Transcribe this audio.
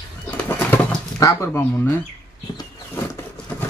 Copper பாம்பு ஒன்று.